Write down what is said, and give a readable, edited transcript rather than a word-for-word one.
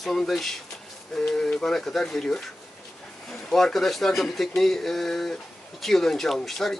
Sonunda iş bana kadar geliyor. Bu arkadaşlar da bu tekneyi 2 yıl önce almışlar.